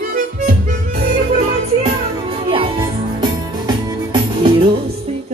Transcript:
Bine formația! Ia. Miros de.